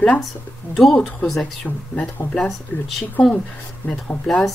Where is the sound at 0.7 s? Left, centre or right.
Centre.